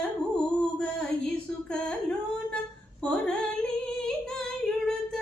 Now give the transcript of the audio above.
ఊగ ఇసుకలోన పొరలీన.